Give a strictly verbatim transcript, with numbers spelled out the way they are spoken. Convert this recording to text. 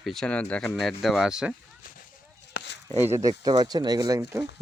পিছনে দেখেন নেট দেওয়া আছে। এই যে দেখতে পাচ্ছেন, এগুলো কিন্তু।